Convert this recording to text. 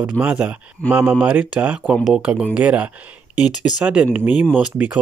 Mother, Mama Marita Kwamboka Gongera. It saddened me most because